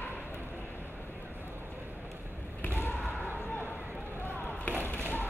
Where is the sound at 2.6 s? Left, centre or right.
Left.